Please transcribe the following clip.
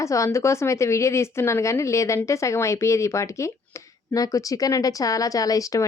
So అందుకోసం అయితే video తీస్తున్నాను, కానీ లేదంటే సగం అయిపోయేది ఈ పాటికి. నాకు చికెన్ అంటే చాలా చాలా ఇష్టం.